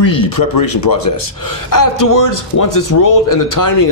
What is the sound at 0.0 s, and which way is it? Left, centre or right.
Speech, left.